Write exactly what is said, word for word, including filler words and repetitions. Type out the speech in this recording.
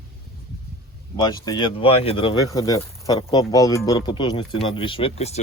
Бачите, є два гідровиходи, фаркоп, вал відбору потужності на дві швидкості.